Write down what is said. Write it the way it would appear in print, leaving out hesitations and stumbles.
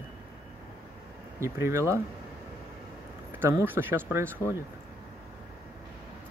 И привела к тому, что сейчас происходит.